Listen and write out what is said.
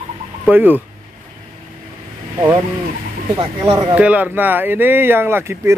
Apa itu? Pohon itu Pak, kelor. Kelor. Nah, ini yang lagi